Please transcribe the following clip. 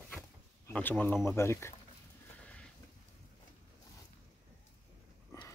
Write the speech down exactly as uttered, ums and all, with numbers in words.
أنتم اللهم بارك.